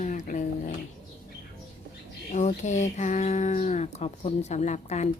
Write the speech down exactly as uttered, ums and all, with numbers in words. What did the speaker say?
ากเลย โอเคค่ะ ขอบคุณสำหรับการ